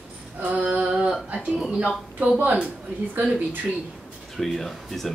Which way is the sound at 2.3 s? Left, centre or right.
Right.